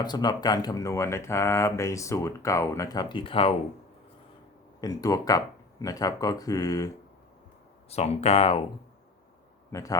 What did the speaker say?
สำหรับการคำนวณนะครับในสูตรเก่านะครับที่เข้า เป็นตัวกลับนะครับก็คือ 29 นะครับ